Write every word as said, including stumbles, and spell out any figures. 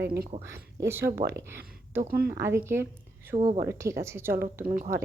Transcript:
নিকো, এসব বলে। তখন আদিকে শুভ বলে, ঠিক আছে চলো তুমি ঘরে।